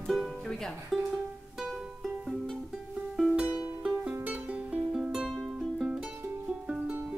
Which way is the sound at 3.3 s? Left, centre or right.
Right.